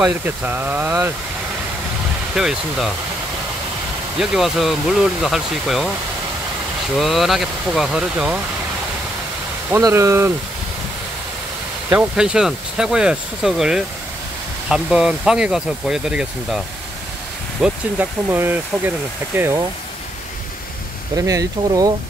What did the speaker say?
이렇게 잘 되어 있습니다. 여기 와서 물놀이도 할 수 있고요. 시원하게 폭포가 흐르죠. 오늘은 계곡 펜션 최고의 수석을 한번 방에 가서 보여드리겠습니다. 멋진 작품을 소개를 할게요. 그러면 이쪽으로.